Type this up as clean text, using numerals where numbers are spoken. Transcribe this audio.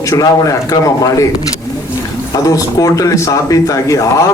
ಚುನಾವಣೆ ಅಕ್ರಮ ಮಾಡಿ ಅದು ಕೋರ್ಟಲ್ಲಿ ಸಾಬೀತಾಗಿ 6.